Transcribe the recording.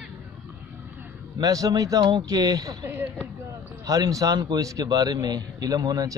मैं समझता हूँ कि हर इंसान को इसके बारे में इल्म होना चाहिए।